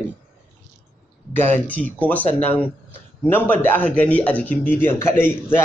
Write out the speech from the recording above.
Garanti. Kuma sannan nambar da aka gani a jikin bidiyon kaɗai za.